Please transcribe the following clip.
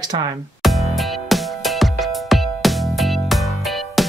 Time.